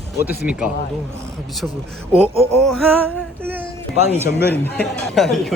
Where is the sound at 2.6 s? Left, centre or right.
Centre.